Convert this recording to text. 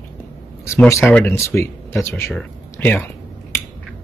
It's more sour than sweet, that's for sure. Yeah.